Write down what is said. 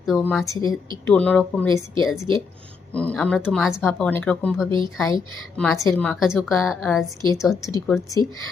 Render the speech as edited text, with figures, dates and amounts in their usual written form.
তো মাছের একটু অন্যরকম রেসিপি আজকে। আমরা তো মাছ ভাপা অনেক রকমভাবেই খাই, মাছের মাখাঝোকা আজকে চচ্চড়ি করছি।